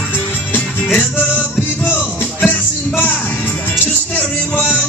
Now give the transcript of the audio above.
And the people passing by just staring.